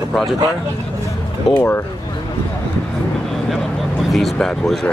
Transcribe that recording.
A project car, or these bad boys right